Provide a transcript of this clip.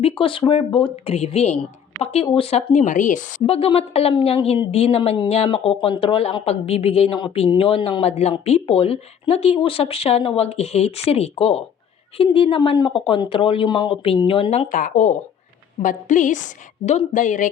Because we're both grieving. Pakiusap ni Maris. Bagamat alam niyang hindi naman niya makokontrol ang pagbibigay ng opinyon ng madlang people, nakiusap siya na wag i-hate si Rico. Hindi naman makokontrol yung mga opinyon ng tao. But please, don't direct.